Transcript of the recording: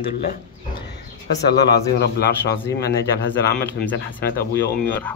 لله. أسأل الله العظيم رب العرش العظيم أن يجعل هذا العمل في ميزان حسنات أبويا وأمي ويرحمهم.